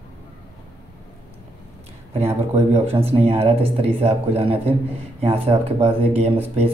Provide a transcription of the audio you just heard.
पर यहाँ पर कोई भी ऑप्शंस नहीं आ रहा है। तो इस तरीके से आपको जाना है। फिर यहाँ से आपके पास एक गेम स्पेस।